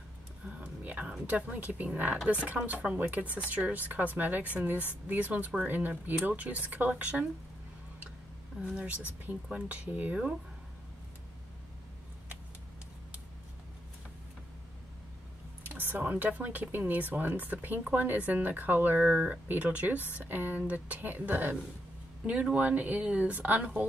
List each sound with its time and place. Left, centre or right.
0.5 s a sound: right
1.2 s speech: right
8.7 s speech: right
15.8 s speech: right
22.2 s speech: right